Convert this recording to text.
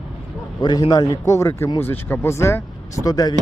Оригінальні коврики, музичка Bose, 109.